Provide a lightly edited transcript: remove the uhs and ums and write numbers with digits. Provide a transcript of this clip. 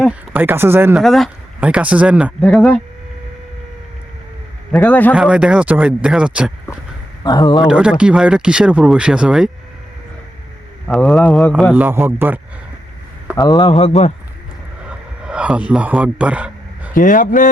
ভাই কাছে যায় না, দেখা যায়। ভাই কাছে যায় না। দেখা যায়, দেখা যায়। হ্যাঁ ভাই দেখা যাচ্ছে, ভাই দেখা যাচ্ছে। আল্লাহ। ওটা কি ভাই? ওটা কিসের উপর বসে আছে ভাই? আল্লাহু আকবার। আল্লাহু আকবার। আল্লাহু আকবার। আল্লাহু আকবার। কে আপনি?